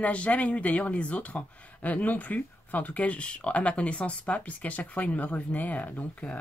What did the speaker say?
N'a jamais eu d'ailleurs les autres non plus. Enfin, en tout cas, à ma connaissance, pas, puisqu'à chaque fois, il me revenait. Donc,